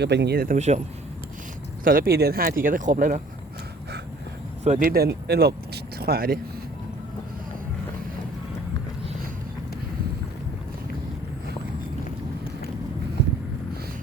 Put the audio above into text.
ก็เป็นอย่างนี้แหละท่านผู้ชม ส่วนปีเดือน5ทีก็จะครบแล้วเนาะ ส่วนที่เดินหลบขวาดิ